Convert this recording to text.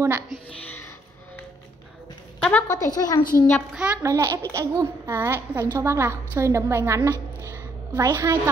Luôn ạ. Các bác có thể chơi hàng chỉ nhập khác, đấy là FX Igum. Đấy, dành cho bác nào chơi nấm váy ngắn này. Váy hai.